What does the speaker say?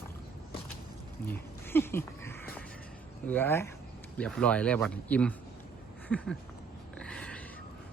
นี่ เอ้ยเรียบร้อยเลยบัดนี้อิ่ม